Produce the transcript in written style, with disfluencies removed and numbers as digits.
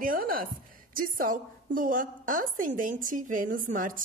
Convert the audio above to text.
De Sol, Lua, Ascendente, Vênus, Marte.